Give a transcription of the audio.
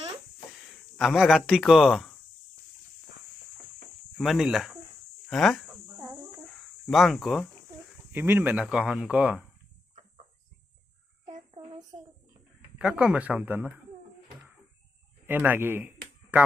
Ama gati ko? Manila. Ha? Bangko? Imin mena ko hon ko? Kako mesam tana? Enagi.